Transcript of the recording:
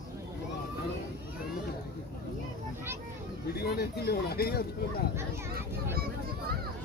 Video ने नहीं होना।